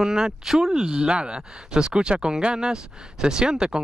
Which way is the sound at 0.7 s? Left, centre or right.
Right.